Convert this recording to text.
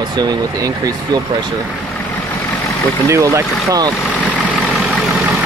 Assuming with the increased fuel pressure with the new electric pump.